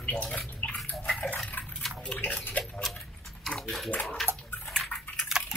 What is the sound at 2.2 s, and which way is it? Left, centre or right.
Bathtub, left.